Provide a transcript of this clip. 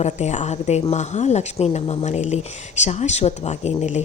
ಕೊರತೆ ಆಗದೆ ಮಹಾಲಕ್ಷ್ಮಿ ನಮ್ಮ ಮನೆಯಲ್ಲಿ ಶಾಶ್ವತವಾಗಿ ನೆಲೆ.